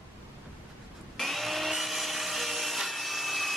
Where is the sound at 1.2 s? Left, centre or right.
Centre.